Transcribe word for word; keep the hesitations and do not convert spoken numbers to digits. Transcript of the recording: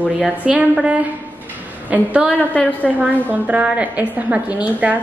Seguridad siempre. En todo el hotel ustedes van a encontrar estas maquinitas.